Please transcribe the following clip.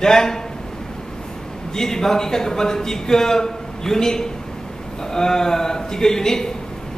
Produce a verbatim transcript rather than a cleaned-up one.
Dan dia dibahagikan kepada tiga unit, uh, tiga unit.